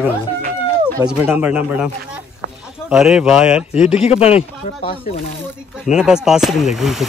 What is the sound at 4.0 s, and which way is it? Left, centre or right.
Speech, left.